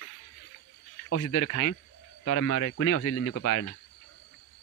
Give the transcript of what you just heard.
औषधिहरू खाएँ, तर मलाई कुनै औषधिले निको पारेन।